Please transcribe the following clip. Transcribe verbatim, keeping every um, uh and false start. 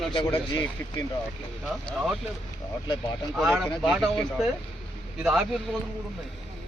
కూడా G fifteen రావట్లేదు. ఆ, రావట్లేదు. రావట్లేదు. బాటం ఆడ బాటం వస్తే ఇది ఆపిన రోజులు కూడా ఉన్నాయి.